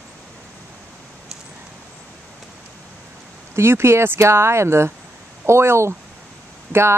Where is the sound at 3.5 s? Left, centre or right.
Right.